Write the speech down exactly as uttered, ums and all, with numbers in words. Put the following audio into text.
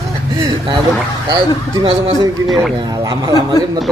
Nah, itu kayak dimasuk-masukin gini, nah lama-lama ini metu.